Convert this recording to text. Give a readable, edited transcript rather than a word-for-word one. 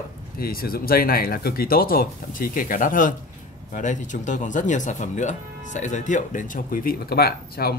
Thì sử dụng dây này là cực kỳ tốt rồi, thậm chí kể cả đắt hơn. Và đây thì chúng tôi còn rất nhiều sản phẩm nữa sẽ giới thiệu đến cho quý vị và các bạn trong.